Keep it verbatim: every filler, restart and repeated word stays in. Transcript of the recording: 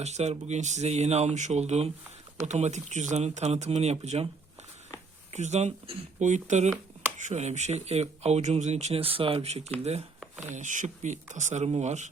Arkadaşlar, bugün size yeni almış olduğum otomatik cüzdanın tanıtımını yapacağım. Cüzdan boyutları şöyle bir şey, ev, avucumuzun içine sığar bir şekilde e, şık bir tasarımı var.